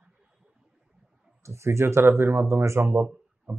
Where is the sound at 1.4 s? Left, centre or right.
Right.